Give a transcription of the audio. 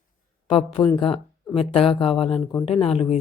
పప్పు ఇంకా మెత్తగా కావాలనుకుంటే 4.